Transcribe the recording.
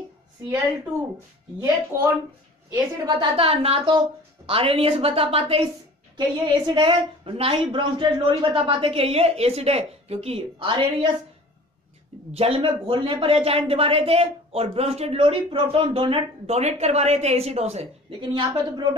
Cl2। ये कौन एसिड बताता? ना तो आर्हेनियस बता पाते कि ये एसिड है, ना ही ब्रॉन्स्टेड लोरी बता पाते कि ये एसिड है, क्योंकि आर्हेनियस जल में घोलने पर H ion दिवा रहे थे और Bronsted Lowry proton donate करवा रहे थे एसिडों से, लेकिन यहाँ पे तो प्रोटॉन।